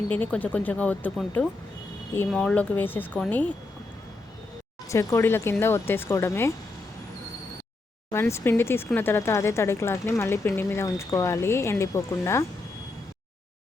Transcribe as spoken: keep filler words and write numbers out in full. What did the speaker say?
పిండిని కొంచెం కొంచెంగా ఒత్తుకుంటూ ఈ మౌల్డ్లోకి వేసేసుకొని చెకోడీల కింద ఒత్తేసుకోవడమే. వన్స్ పిండి తీసుకున్న తర్వాత అదే తడి క్లాత్ని మళ్ళీ పిండి మీద ఉంచుకోవాలి ఎండిపోకుండా.